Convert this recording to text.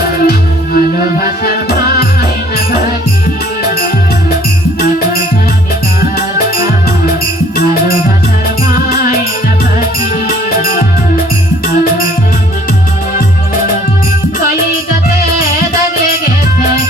ভালোবাসার ময়না পাখি এখন জানি কার, আমার ভালোবাসার ময়না পাখি এখন জানি কার। কলিজাতে দাগ লেগেছে।